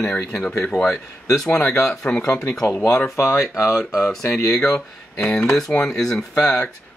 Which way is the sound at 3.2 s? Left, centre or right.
Left.